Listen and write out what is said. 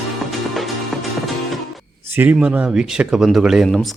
ಸಿರಿಮನ ವೀಕ್ಷಕ ಬಂಧುಗಳೇ, ನಮಸ್ಕಾರ.